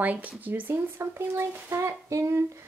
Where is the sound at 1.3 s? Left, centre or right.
Right.